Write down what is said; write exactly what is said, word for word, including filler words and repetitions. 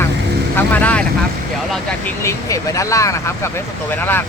ทักมาได้นะครับ เดี๋ยวเราจะทิ้งลิงก์เพจไว้ด้านล่างนะครับ กับเว็บส่วนตัวไว้ด้านล่าง